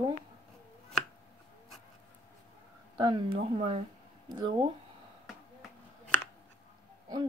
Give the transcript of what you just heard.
Dann nochmal so. Und